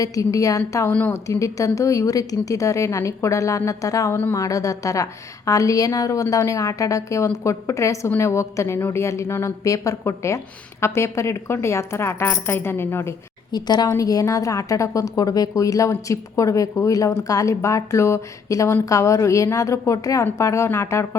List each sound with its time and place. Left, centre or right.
0.0 s a woman's voice: left
13.5 s a woman's voice: left
13.9 s a woman's voice: left